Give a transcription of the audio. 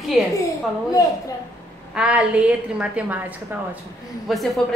Quê? Falou hoje? Letra. Ah, letra e matemática, tá ótimo. Você foi pra